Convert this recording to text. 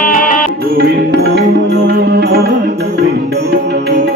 Govinda Govinda.